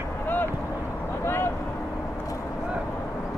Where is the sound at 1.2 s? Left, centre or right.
Left.